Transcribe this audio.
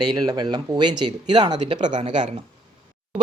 ഇടയിലുള്ള വെള്ളം പോവുകയും ചെയ്തു. ഇതാണ് അതിന്റെ പ്രധാന കാരണം.